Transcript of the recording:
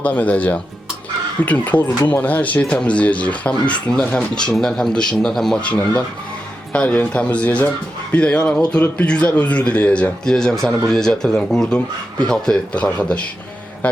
Adam edeceğim. Bütün tozu, dumanı, her şeyi temizleyeceğiz. Hem üstünden hem içinden hem dışından hem makinenden her yerini temizleyeceğim. Bir de yanan oturup bir güzel özür dileyeceğim. Diyeceğim seni buraya getirdim, kurdum. Bir hata ettik arkadaş.